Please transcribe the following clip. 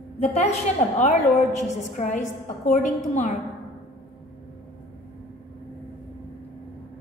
The Passion of our Lord Jesus Christ according to Mark.